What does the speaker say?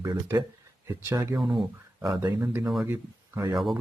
ಬೀಳುತ್ತೆ. ಹೆಚ್ಚಾಗಿ ಅವನು ದೈನಂದಿನವಾಗಿ ಯಾವಾಗಲೂ.